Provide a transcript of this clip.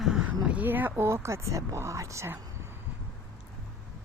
Моє око це бачить.